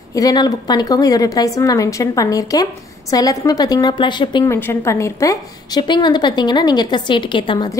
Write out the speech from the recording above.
இது வேணாலும் புக் பண்ணிக்கோங்க. இதோடைய ப்ரைஸும் நான் மென்ஷன் பண்ணியிருக்கேன். ஸோ எல்லாத்துக்குமே பார்த்தீங்கன்னா plus shipping mention பண்ணியிருப்பேன். ஷிப்பிங் வந்து பார்த்தீங்கன்னா நீங்கள் இருக்க ஸ்டேட்டுக்கு ஏற்ற மாதிரி.